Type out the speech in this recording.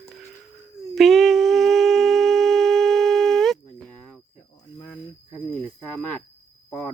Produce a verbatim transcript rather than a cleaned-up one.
ปี๊ด มันยาว จะอ่อนมัน คันนี้นะสามารถปอ